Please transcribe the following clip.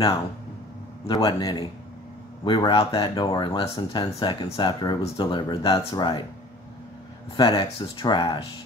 No, there wasn't any. We were out that door in less than 10 seconds after it was delivered. That's right. FedEx is trash.